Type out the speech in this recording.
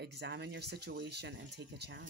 Examine your situation and take a chance.